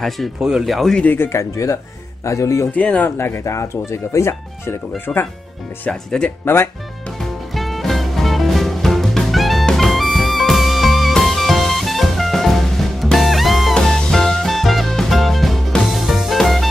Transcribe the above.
还是颇有疗愈的一个感觉的。那就利用今天呢来给大家做这个分享，谢谢各位的收看，我们下期再见，拜拜。